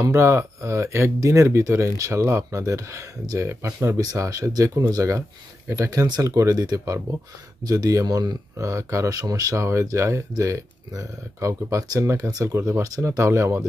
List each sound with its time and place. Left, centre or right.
0.0 s speech: right
4.0 s speech: right
5.9 s speech: right
8.6 s speech: right